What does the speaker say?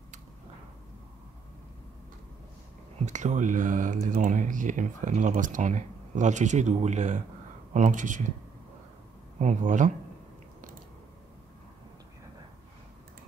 نبدلو les données اللي من la base de données، l'altitude و longitude. Bon voilà.